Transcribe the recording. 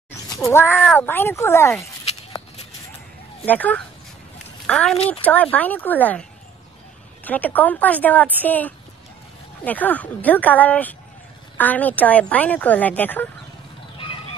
Wow, binocular দেখো, army toy binocular. এখানে একটা কম্পাস দেওয়া আছে, দেখো ব্লু কালারের army toy binocular দেখো।